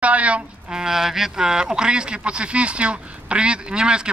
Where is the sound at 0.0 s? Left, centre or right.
Right.